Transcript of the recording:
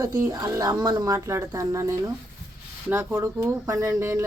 వాళ్ళ అమ్మను మాట్లాడుతాను నేను. నా కొడుకు 12 ఏళ్ళ.